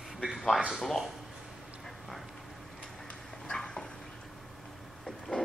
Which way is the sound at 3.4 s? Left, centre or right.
Centre.